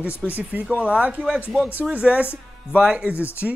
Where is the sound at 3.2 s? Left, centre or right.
Left.